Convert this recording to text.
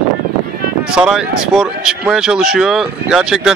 Sarayspor çıkmaya çalışıyor. Gerçekten.